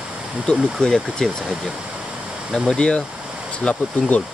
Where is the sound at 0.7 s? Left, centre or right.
Centre.